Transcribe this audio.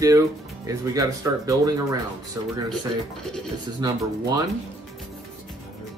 Do is we got to start building around. So we're going to say this is number 1.